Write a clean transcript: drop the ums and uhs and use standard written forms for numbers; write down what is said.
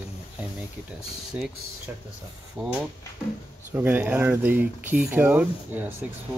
I make it a 6. Check this out. 4. So we're going to enter the key code. Yeah, 6 4.